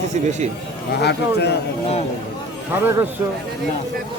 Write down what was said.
বেশি হাট হচ্ছে। 2150।